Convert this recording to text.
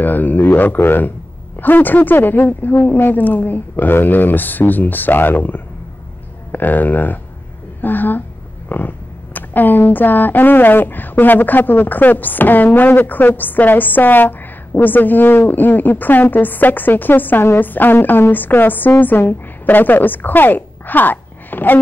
A New Yorker, and who did it? Who made the movie? Her name is Susan Seidelman, and And anyway, we have a couple of clips, and one of the clips that I saw was of you. You plant this sexy kiss on this girl Susan that I thought was quite hot. And